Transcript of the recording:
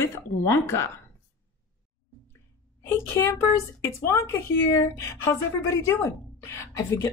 With Wonka. Hey campers, it's Wonka here. How's everybody doing? I've been getting